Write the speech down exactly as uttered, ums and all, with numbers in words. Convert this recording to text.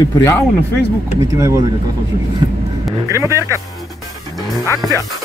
Prijavil na Facebook? Nekaj najboljšega, kar hočeš. Gremo dirkat! Akcija!